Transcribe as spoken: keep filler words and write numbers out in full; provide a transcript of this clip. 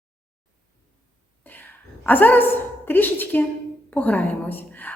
А зараз трішечки пограємось.